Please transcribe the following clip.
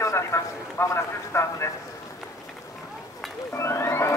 となります。まもなくスタートです。